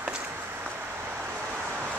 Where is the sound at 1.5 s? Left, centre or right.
Right.